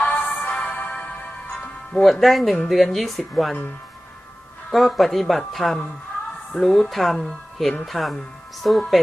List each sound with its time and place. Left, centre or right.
0.0 s music: left
2.2 s speech: centre
4.7 s speech: centre